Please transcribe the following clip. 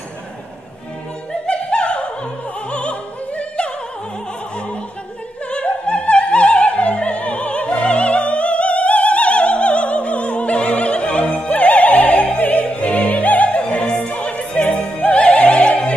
(no speech)